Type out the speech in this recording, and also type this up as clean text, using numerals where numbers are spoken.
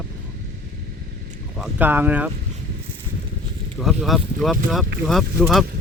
ขวากลางนะครับ ดูครับดูครับดูครับดูครับดูครับดูครับ